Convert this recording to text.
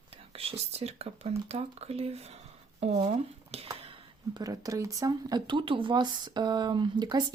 Так, шестірка пентаклів. О, імператриця. Тут у вас якась